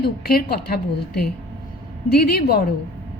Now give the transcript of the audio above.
দুঃখের কথা বলতে। দিদি বড়।